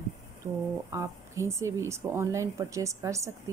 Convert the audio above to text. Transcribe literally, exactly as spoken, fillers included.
तो आप कहीं से भी इसको ऑनलाइन परचेज़ कर सकती।